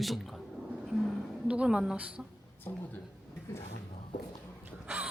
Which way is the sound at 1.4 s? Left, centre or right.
Centre.